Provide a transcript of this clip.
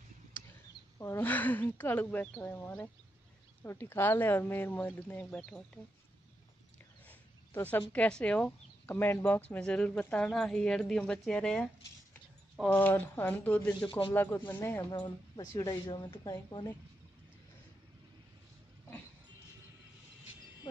और कालू बैठो है हमारे, रोटी खा ले और मेरे मोर ने बैठो उठे। तो सब कैसे हो, कमेंट बॉक्स में ज़रूर बताना। ही हल्दी बचे रहे हैं और अण 2 दिन जो काम लागो तो मने हमें बस उड़ाई जो हमें तो कहीं कोनी।